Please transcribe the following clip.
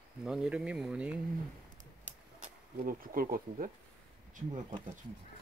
넌 이름이 뭐니? 이거 너무 두꺼울 것 같은데? 친구 갖고 왔다, 친구.